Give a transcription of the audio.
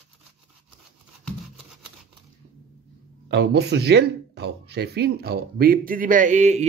اهو بصوا الجل اهو، شايفين اهو بيبتدي بقى إيه؟